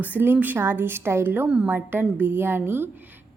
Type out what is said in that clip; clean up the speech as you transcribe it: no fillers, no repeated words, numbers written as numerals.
ముస్లిం షాదీ స్టైల్లో మటన్ బిర్యానీ.